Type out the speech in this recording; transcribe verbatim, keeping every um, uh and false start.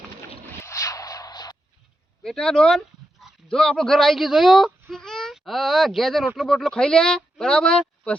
બેટા ડોન, જો આપણું ઘર આવી ગયું, જોયું? હા હા, ઘેર જઈને રોટલો બોટલો ખાઈ લે, બરાબર. પછી.